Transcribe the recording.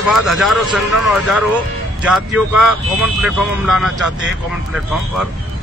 बाद हजारों संगठन और हजारों जातियों का कॉमन प्लेटफॉर्म हम लाना चाहते हैं। कॉमन प्लेटफॉर्म पर।